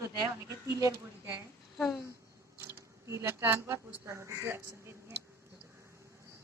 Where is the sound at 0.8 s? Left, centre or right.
Right.